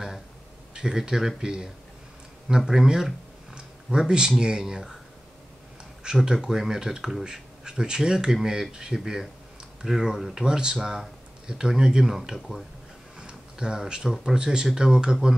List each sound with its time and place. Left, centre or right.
0.7 s speech: centre
3.5 s a sound: centre
4.4 s speech: centre
6.3 s speech: centre
13.2 s a sound: centre
14.1 s speech: centre